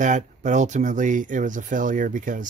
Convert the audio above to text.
That, but ultimately it was a failure because